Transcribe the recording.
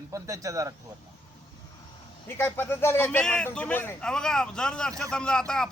पण त्यांच्या दारात ठेवत नाही. ही काय पद्धत झाली का तुम्ही तुम्ही बोलणे? हा बघा, जर जर समजा आता.